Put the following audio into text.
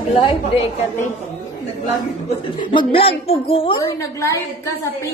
Live de kati. Mag-vlog po ko. Uy, nag-live ka sa.